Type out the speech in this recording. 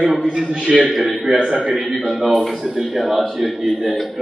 कि वो किसी से शेयर करे, कोई ऐसा करीबी बंदा हो जिससे दिल के हालात शेयर किए जाए।